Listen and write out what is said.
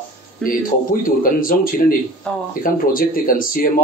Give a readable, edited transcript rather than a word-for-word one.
I thawhpui tur kan zawng thin a ni. Tikhan project te kan siam a.